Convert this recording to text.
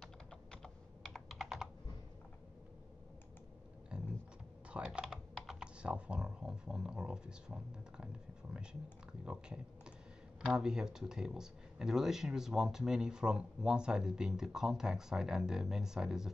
And type cell phone or home phone or office phone, that kind of information. Click OK. Now we have two tables, and the relationship is one to many. From one side is being the contact side and the many side is the